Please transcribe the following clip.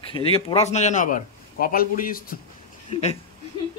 এদিকে পড়াস না যেন আবার, কপাল পুড়িয়েছিস তো।